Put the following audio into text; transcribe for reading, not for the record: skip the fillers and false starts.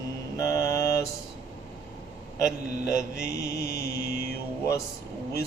الناس الذي يوسوس.